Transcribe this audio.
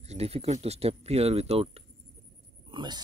It's difficult to step here without mess.